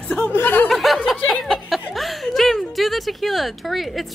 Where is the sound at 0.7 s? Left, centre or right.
Centre.